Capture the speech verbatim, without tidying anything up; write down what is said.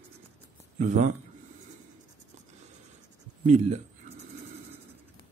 vingt mille.